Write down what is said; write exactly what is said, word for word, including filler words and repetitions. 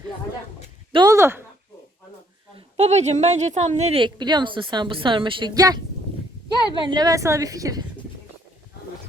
Dolu. Babacığım bence tam nereye biliyor musun sen bu sarmaşığı? Gel. Gel benimle, ben sana bir fikir.